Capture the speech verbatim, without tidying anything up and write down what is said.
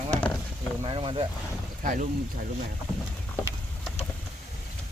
ข้างล่างถือไม้ลงมาด้วย ถ่ายรูปถ่ายรูปหน่อยครับ